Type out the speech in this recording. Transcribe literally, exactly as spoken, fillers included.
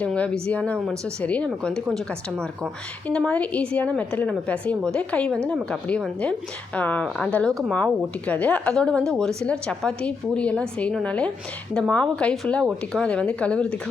இவங்க பிஸியான உமன்ஸும் சரி, நமக்கு வந்து கொஞ்சம் கஷ்டமாக இருக்கும். இந்த மாதிரி ஈஸியான மெத்தடில் நம்ம பிசையும் போது கை வந்து நமக்கு அப்படியே வந்து அந்த அளவுக்கு மாவு ஒட்டிக்காது. அதோடு வந்து ஒரு சிலர் சப்பாத்தி பூரியெல்லாம் செய்யணுன்னாலே இந்த மாவு கை ஃபுல்லாக ஒட்டிக்கும். அதை வந்து கழுவுறதுக்கு.